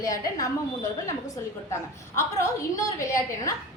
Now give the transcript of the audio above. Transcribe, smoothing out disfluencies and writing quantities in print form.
விளையாட்டை நம்ம முன்னோர்கள் நமக்கு சொல்லி கொடுத்தாங்க. அப்புறம் இன்னொரு விளையாட்டு என்னன்னா